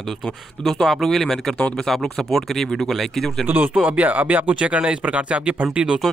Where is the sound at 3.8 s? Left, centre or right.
Right.